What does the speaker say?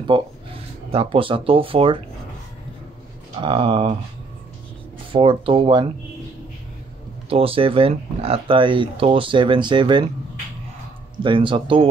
Po. Tapos sa 24, 421, 27 atay 277, dayon sa 2.